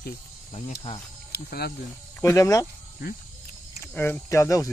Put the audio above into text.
কি? ভাঙিয়ে খা। লাগবে। কইলাম না? হুম? চা দাও।